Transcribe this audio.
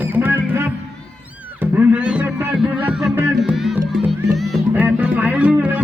แม่นครับ ผู้โยนก็แม่นผู้รับก็แม่น แต่มันไหลลู่แล้ว